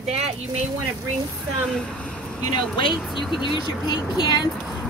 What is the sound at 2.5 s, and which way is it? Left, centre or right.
Speech, left.